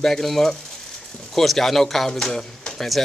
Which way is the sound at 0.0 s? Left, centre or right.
Centre.